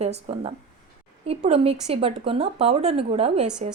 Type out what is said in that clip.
వేసుకుందాం. ఇప్పుడు మిక్సీ పట్టుకున్న పౌడర్ని కూడా వేసేసుకుందాం.